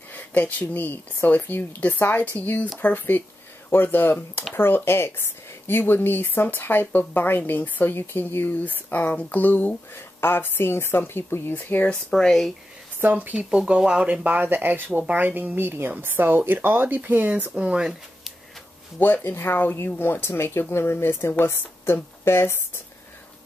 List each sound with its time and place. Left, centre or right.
0.1 s speech: left
12.1 s speech: centre
13.0 s speech: right
14.0 s speech: right
18.9 s speech: left